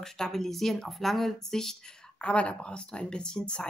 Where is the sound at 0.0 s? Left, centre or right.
Centre.